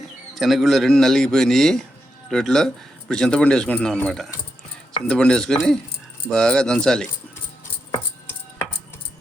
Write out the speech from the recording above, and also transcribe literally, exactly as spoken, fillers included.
శనగగుళ్ళు రెండు నలిగిపోయినాయి రోట్లో. ఇప్పుడు చింతపండు వేసుకుంటున్నాం అనమాట. చింతపండు వేసుకొని బాగా దంచాలి.